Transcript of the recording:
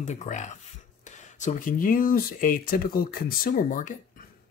The graph. So we can use a typical consumer market.